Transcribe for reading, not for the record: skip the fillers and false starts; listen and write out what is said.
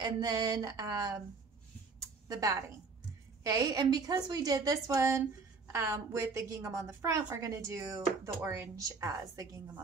And then the batting. Okay, and because we did this one with the gingham on the front, we're going to do the orange as the gingham on